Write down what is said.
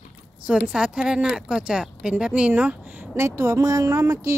สวนสาธารณะก็จะเป็นแบบนี้เนาะ ในตัวเมืองเนาะ เมื่อกี้